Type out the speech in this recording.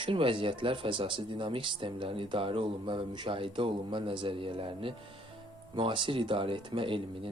Məşhur vəziyyətlər fəzası dinamik sistemlərin idarə olunma və müşahidə olunma nəzəriyyələrini müasir idarəetmə elminin.